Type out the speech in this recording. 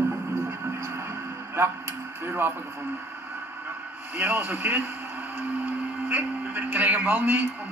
Ja, vuurwapen gevonden. Hier alles oké? Ik krijg hem wel niet.